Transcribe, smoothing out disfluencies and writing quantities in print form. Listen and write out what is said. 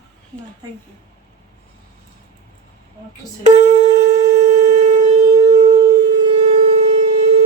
No, thank you.